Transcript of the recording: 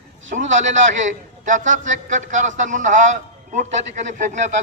सुरू झालेला आहे. त्याचाच एक कट कारस्थान म्हणून हा बूट त्या ठिकाणी फेकण्यात आला.